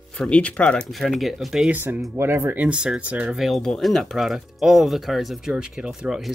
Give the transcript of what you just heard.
From each product, I'm trying to get a base and whatever inserts are available in that product. All of the cards of George Kittle throughout his